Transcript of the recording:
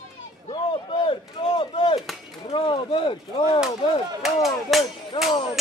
Robert, Robert! Robert, Robert, Robert, Robert!